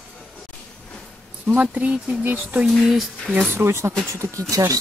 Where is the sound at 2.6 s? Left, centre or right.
Centre.